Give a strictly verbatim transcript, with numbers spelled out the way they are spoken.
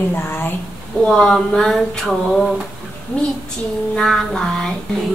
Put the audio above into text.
来？我们从密支那来。